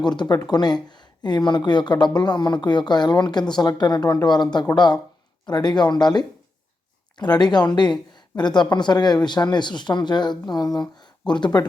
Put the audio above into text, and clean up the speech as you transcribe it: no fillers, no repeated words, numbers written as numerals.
గుర్తుపెట్టుకొని ఈ మనకు యొక్క డబ్బులు మనకు యొక్క L1 కింద సెలెక్ట్ అయినటువంటి వారంతా కూడా రెడీగా ఉండాలి. రెడీగా ఉండి మీరు తప్పనిసరిగా ఈ విషయాన్ని గుర్తుపెట్టు.